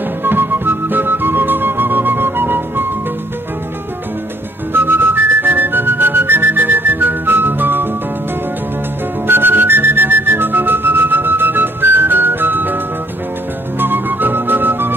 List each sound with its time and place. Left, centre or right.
0.2 s music: right
4.7 s whistling: right
9.3 s whistling: right
13.7 s music: right